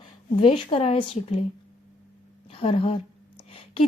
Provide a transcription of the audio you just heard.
द्वेष करायला शिकले. हर हर.